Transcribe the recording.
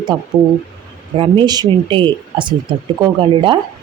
తప్పు? రమేష్ వింటే అసలు తట్టుకోగలడా?